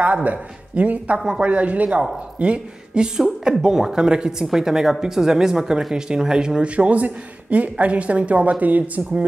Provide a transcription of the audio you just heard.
E tá com uma qualidade legal. E isso é bom. A câmera aqui de 50 megapixels é a mesma câmera que a gente tem no Redmi Note 11 e a gente também tem uma bateria de 5.000